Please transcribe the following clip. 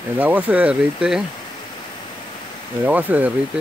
El agua se derrite. El agua se derrite.